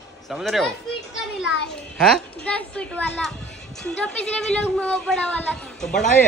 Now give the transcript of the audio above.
समझ रहे हो? 10 फीट का नहीं लाए हैं? 10 फीट वाला जो पिछले व्लॉग में वो बड़ा वाला था। तो बड़ा ही।